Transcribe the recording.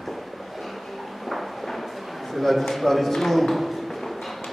C'est la disparition.